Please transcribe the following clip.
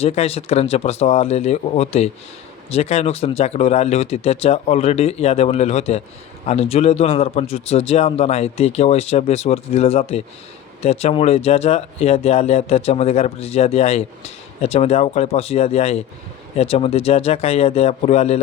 जे काही शेतकऱ्यांचे प्रस्ताव आलेले होते, जे काही नुकसानाचे आकडेवारी आले होते, त्याच्या ऑलरेडी याद्या बनलेल्या होत्या. आणि जुलै 2025चं जे अनुदान आहे ते KYCच्या बेसवरती दिलं जाते. त्याच्यामुळे ज्या ज्या याद्या आल्या त्याच्यामध्ये गारपिटीची यादी आहे, याच्यामध्ये अवकाळी पावसाची यादी आहे, याच्यामध्ये ज्या ज्या काही याद्या यापूर्वी आलेल्या.